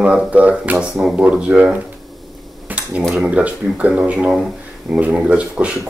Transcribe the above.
Nartach, na snowboardzie, nie możemy grać w piłkę nożną, nie możemy grać w koszykówkę.